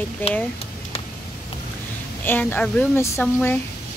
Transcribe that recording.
Right there. And our room is somewhere.